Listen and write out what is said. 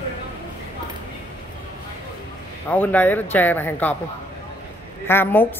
Mẫu Hyundai Elantra này hàng cọp luôn. 21.